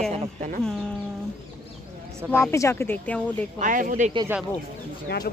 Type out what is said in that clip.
लगता है ना। वहाँ पे जाके देखते हैं, वो देखो आए, वो देखते हैं वो यहाँ पे।